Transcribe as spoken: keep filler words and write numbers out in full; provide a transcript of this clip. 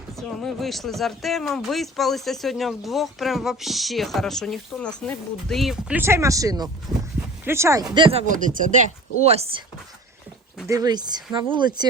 Все, ми вийшли з Артемом, виспалися сьогодні вдвох, прям вообще хорошо, ніхто нас не будив. Включай машину. Включай. Де заводиться? Де? Ось. Дивись, на вулиці.